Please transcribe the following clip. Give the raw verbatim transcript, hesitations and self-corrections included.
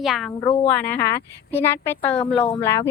ยางรั่วนะคะ พี่นัทไปเติมลมแล้ว